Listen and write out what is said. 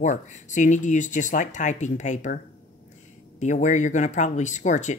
Work. So you need to use just like typing paper. Be aware you're going to probably scorch it.